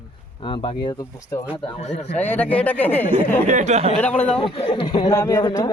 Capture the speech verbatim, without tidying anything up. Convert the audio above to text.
হ্যাঁ, বাকি তো বুঝতে হবে না তো আমাদের। এটাকে এটাকে এটা বলে দাও। আমি।